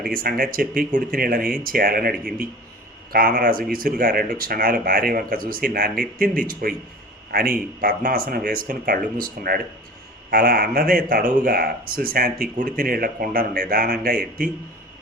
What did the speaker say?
అడిగి సంగతి చెప్పి కుడితి నీళ్ళని ఏం చేయాలని అడిగింది. కామరాజు విసురుగా 2 క్షణాలు భార్య వంక చూసి నా నెత్తిని తెచ్చిపోయి అని పద్మాసనం వేసుకుని కళ్ళు మూసుకున్నాడు. అలా అన్నదే తడవుగా సుశాంతి కుడితి నీళ్ల కుండను నిదానంగా ఎత్తి.